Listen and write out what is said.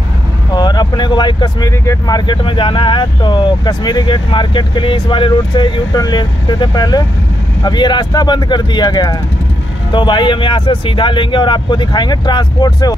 और अपने को भाई कश्मीरी गेट मार्केट में जाना है, तो कश्मीरी गेट मार्केट के लिए इस वाले रोड से यू टर्न लेते थे पहले, अब ये रास्ता बंद कर दिया गया है। तो भाई हम यहाँ से सीधा लेंगे और आपको दिखाएंगे ट्रांसपोर्ट से।